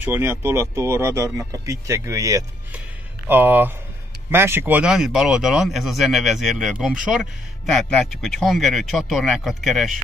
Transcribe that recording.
A tolató radarnak a pittyegőjét. A másik oldalon, itt bal oldalon, ez a zenevezérlő gombsor, tehát látjuk, hogy hangerő, csatornákat keres.